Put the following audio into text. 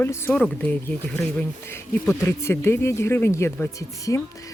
49 гривень. І по 39 гривень є 27.